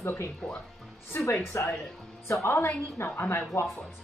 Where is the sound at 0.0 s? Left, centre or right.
Left.